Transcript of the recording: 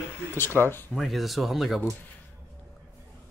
Het is klaar. Mooi, jij bent zo handig, Abu.